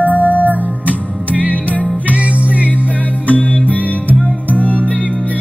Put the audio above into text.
And I can't sleep at night without holding you.